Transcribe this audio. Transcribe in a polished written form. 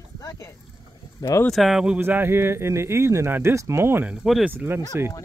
The other time we was out here in the evening. Now this morning, what is it? Let me see.